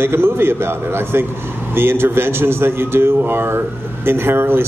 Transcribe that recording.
Make a movie about it. I think the interventions that you do are inherently